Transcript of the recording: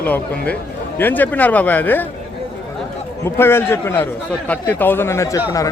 ఒకటి ఉంది. ఏం చెప్పినారు బాబాయ్ అది? 30,000 చెప్పినారు. సో 30,000 అనేది చెప్పినారు.